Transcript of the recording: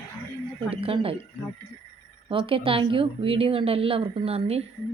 എടുക്കാണ്ടായി. Okay, thank you. Video കണ്ട എല്ലാവർക്കും നന്ദി.